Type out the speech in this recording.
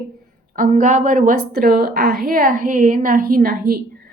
अंगावर वस्त्र आहे आहे नाही नाही.